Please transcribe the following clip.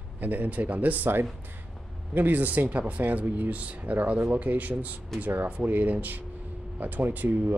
And the intake on this side. We're going to be using the same type of fans we used at our other locations. These are 48-inch, 22